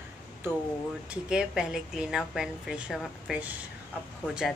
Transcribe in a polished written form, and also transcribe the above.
तो ठीक है, पहले clean up and fresh up हो जाते।